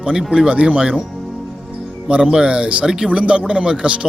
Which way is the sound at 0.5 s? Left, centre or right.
Right.